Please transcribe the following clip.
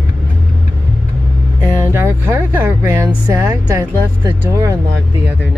And our car got ransacked. I left the door unlocked the other night.